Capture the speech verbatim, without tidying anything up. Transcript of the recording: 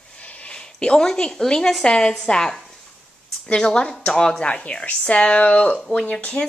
The only thing, Lena says that there's a lot of dogs out here. So when your kids